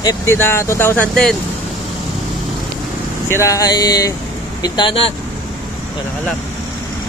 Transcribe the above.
FD na 2010. Sira ay bintana. O, nakalak.